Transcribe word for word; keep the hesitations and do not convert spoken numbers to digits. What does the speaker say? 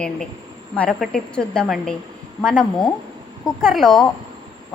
మరొక టిప్ చూద్దామండి. మనము కుక్కర్లో.